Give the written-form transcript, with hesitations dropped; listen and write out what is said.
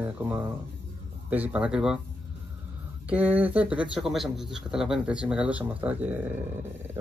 Ακόμα παίζει πανάκριβα. Και δεν, παιδιά, τους έχω μέσα μου, τους καταλαβαίνετε, έτσι, μεγαλώσαμε αυτά και.